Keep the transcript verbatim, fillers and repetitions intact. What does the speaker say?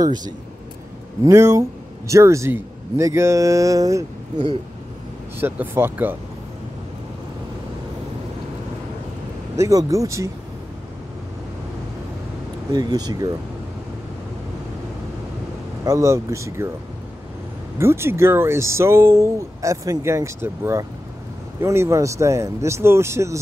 Jersey. New Jersey, nigga. Shut the fuck up. They go Gucci. They go Gucci girl. I love Gucci girl. Gucci girl is so effing gangster, bruh. You don't even understand. This little shit is